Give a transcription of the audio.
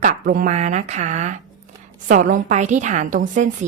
กลับลงมานะคะ สอดลงไปที่ฐานตรงเส้นสี